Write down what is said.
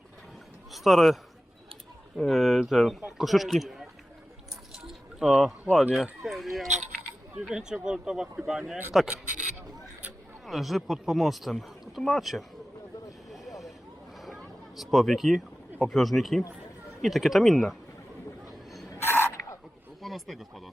Stare te koszyczki. O, ładnie. Seria 9-woltowa chyba, nie? Tak. Leży pod pomostem. No to macie. Spławiki, obciążniki i takie tam inne. Opona z tego spadła.